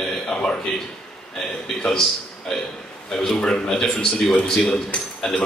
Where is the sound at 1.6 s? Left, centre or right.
Centre.